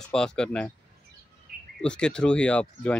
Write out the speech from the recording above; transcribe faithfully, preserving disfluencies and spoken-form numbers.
पास करना है, उसके थ्रू ही आप ज्वाइन।